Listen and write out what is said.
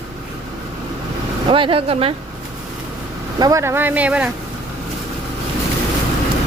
เอาไว้เทิงก่อนมา มาเบิดเอามาให้แม่เบิดอ่ะ